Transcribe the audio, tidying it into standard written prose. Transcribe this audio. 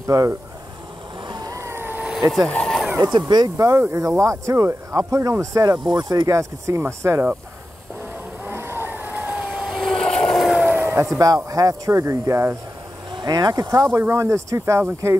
Boat. It's a big boat. There's a lot to it. I'll put it on the setup board so you guys can see my setup. That's about half trigger, you guys. And I could probably run this 2000 kV.